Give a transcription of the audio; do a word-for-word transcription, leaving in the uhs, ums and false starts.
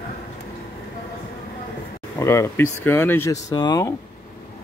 Ó, galera, piscando a injeção.